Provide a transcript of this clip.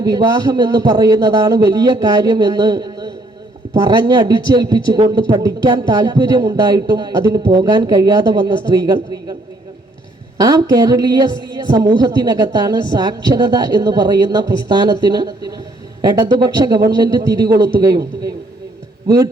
വിവാഹം എന്ന് പറയുന്നതാണ് വലിയ കാര്യമെന്ന് പറഞ്ഞടിച്ചേൽപ്പിച്ചുകൊണ്ട് പഠിക്കാൻ താല്പര്യമുണ്ടായിട്ടും അതിന് പോകാൻ കഴിയാതെ വന്ന സ്ത്രീകൾ. ആ കേരളീയ സമൂഹത്തിനകത്താണ് സാക്ഷരത എന്ന് പറയുന്ന പ്രസ്ഥാനത്തിന് ഇടതുപക്ഷ ഗവൺമെന്റ് തിരികൊളുത്തുകയും.